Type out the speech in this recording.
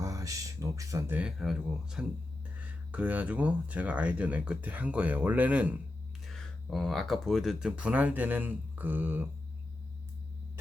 아씨, 너무 비싼데. 그래가지고 제가 아이디어 낸 끝에 한 거예요. 원래는 아까 보여드렸던 분할되는 그.